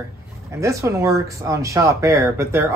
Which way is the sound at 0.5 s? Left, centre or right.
Centre.